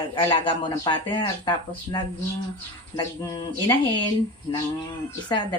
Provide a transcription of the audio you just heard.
Alaga mo ng partner, tapos nag-inahin ng isa,